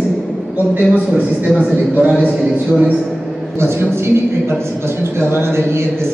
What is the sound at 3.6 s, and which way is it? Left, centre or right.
A man's voice, right.